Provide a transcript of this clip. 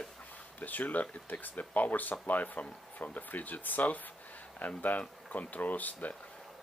The chiller, it takes the power supply from the fridge itself and then controls the